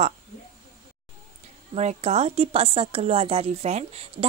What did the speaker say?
Mereka dipaksa keluar dari van.